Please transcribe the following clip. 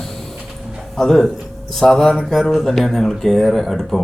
അത് സാധാരണക്കാരോട് തന്നെയാണ് ഞങ്ങൾക്ക് ഏറെ അടുപ്പം.